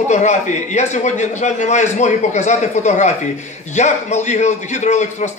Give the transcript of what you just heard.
Фотографії. І я сьогодні, на жаль, не маю змоги показати фотографії, як малі гідроелектростанції.